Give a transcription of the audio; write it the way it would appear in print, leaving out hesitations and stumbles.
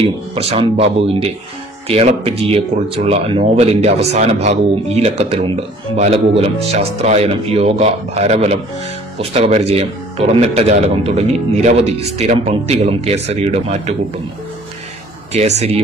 പ്രശാന്ത് ബാബുവിന്റെ കേളപ്പജിയെക്കുറിച്ചുള്ള നോവലിന്റെ അവസാന ഭാഗവും ഈ ലക്കത്തിലുണ്ട്. ബാലഗോകുലം, ശാസ്ത്രായനം, യോഗ, ഭാരബലം, പുസ്തകപരിചയം, തുറന്നിട്ട ജാലകം തുടങ്ങി നിരവധി സ്ഥിരം പംക്തികളും കേസരിയുടെ മാറ്റുകൂട്ടുന്നു. കേസരി.